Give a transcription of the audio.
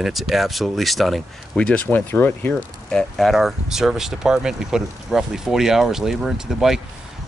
And it's absolutely stunning. We just went through it here at our service department. We put roughly 40 hours labor into the bike.